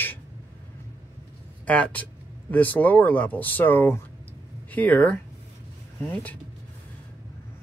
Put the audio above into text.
At this lower level. So here, right?